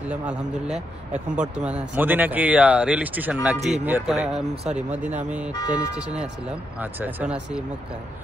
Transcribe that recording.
আলহামদুলিল্লাহ। এখন বর্তমানে আছি মদিনা কি রেল স্টেশন নাকি জি, মক্কা, সরি মদিনা আমি ট্রেন স্টেশনে আছিলাম। আচ্ছা, এখন আছি মক্কা।